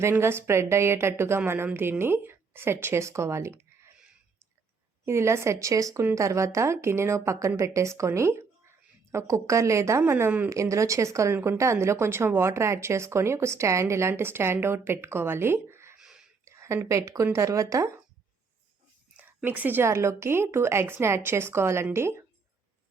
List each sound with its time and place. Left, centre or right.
0.0 s a woman's voice: right
5.0 s a woman's voice: right
10.1 s a woman's voice: right
10.5 s a woman's voice: right
11.3 s a woman's voice: right
16.0 s whispering: centre
16.5 s a sound: right
16.9 s a woman's voice: right
19.1 s a sound: right
19.8 s a woman's voice: right